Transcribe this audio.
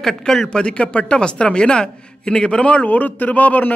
கற்கள் பதிக்கப்பட்ட வஸ்திரம். ஏன்னா இன்னைக்கு பெருமாள் ஒரு திருவாபரணம்.